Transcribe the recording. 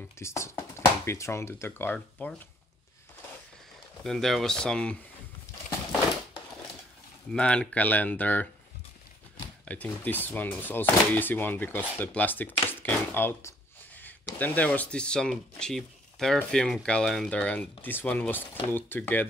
This can be thrown to the cardboard. Then there was some man calendar. I think this one was also easy one because the plastic just came out. But then there was this some cheap perfume calendar, and this one was glued together.